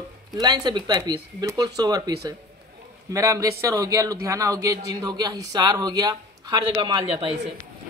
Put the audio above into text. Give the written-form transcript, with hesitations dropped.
Line से बिकता है पीस, बिल्कुल सोवर पीस है। मेरा अमृतसर हो गया, लुधियाना हो गया, जिंद हो गया, हिसार हो गया, हर जगह माल जाता है इसे।